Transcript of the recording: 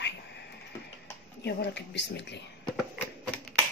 يا بركة بسم الله.